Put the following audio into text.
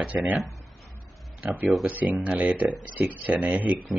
වචනයක්. අපි ඕක සිංහලයට ශික්ෂණය.